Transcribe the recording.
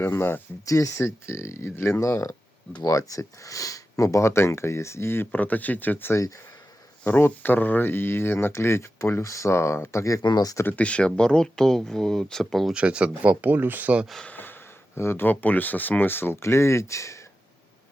Ширина 10 і длина 20. Ну, багатенько є. І проточити цей ротор і наклеїть полюса. Так як у нас 3000 оборотов, це виходить два полюса. Два полюса смысл клеить.